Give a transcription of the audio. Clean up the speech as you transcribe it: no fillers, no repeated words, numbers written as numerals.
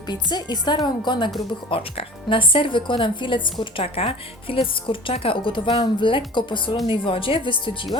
Pizzy i starłam go na grubych oczkach. Na ser wykładam filet z kurczaka. Filet z kurczaka ugotowałam w lekko posolonej wodzie, wystudziłam.